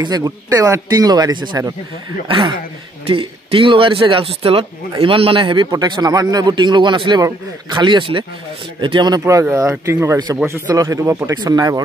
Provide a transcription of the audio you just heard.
দেখিছে, গোটেই মানে টিং লগাই দিছে, ছাইডত টিং লগাই দিছে গাৰ্লছ হোষ্টেলত। ইমান মানে হেভি প্ৰটেকশ্যন। আমাৰ দিনত এইবোৰ টিং লগোৱা নাছিলে বাৰু, খালী আছিলে। এতিয়া মানে পূৰা টিং লগাই দিছে। বইজ হোষ্টেলত সেইটো বাৰু প্ৰটেকশ্যন নাই বাৰু।